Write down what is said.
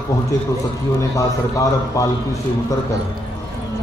पहुंचे तो सखियों ने कहा, सरकार अब पालकी से उतरकर।